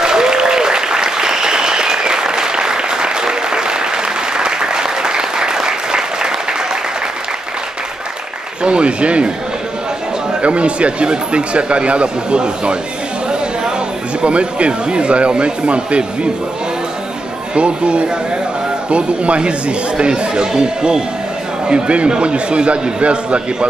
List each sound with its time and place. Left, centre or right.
0.0 s applause: right
8.6 s speech: right
10.4 s speech: right
14.2 s speech: right
17.6 s speech: right